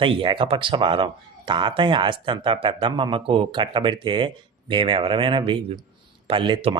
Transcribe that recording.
ఏకపక్షవాదం. తాతయ్య ఆస్తి అంతా పెద్దమ్మమ్మకు కట్టబెడితే మేమెవరమైనా పల్లెత్తు.